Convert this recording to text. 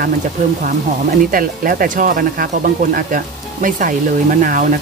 มันจะเพิ่มความหอม อันนี้แต่แล้วแต่ชอบนะคะ เพราะบางคนอาจจะไม่ใส่เลยมะนาวนะ